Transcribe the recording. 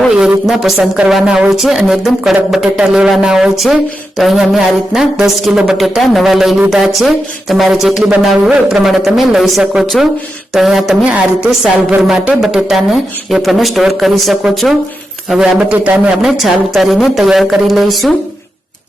એ રીતના પસંદ કરવાના હોય છે અને એકદમ કડક બટેટા લેવાના હોય છે. તો અહીંયા મેં આ રીતના 10 કિલો બટેટા નવા લઈ લીધા છે. તમારે જેટલી બનાવવી હોય એ પ્રમાણે તમે લઈ શકો છો. તો અહીંયા તમે આ રીતે સાલભર માટે બટેટાને વેફરને સ્ટોર કરી શકો છો. હવે આ બટેટાને આપણે છાલ ઉતારીને તૈયાર કરી લઈશું.